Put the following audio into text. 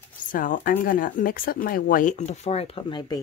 So I'm gonna mix up my white before I put my base.